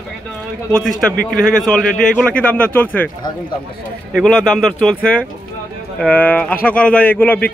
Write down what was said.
25টা বিক্রি হয়ে গেছে অলরেডি। এগুলো কি দাম দর চলছে? এগুলো দাম দর চলছে। আশা করা যায় এগুলো।